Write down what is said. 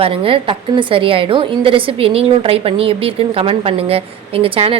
பாருங்கள், டக்குன்னு சரியாயிடும். இந்த ரெசிபியை நீங்களும் ட்ரை பண்ணி எப்படி இருக்குன்னு கமெண்ட் பண்ணுங்கள். எங்கள் சேனல்.